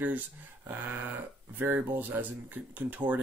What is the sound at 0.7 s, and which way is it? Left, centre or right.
Speech, right.